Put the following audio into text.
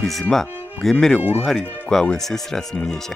Izima bwemere uruhare rwa Wenceslas Munyeshyaka.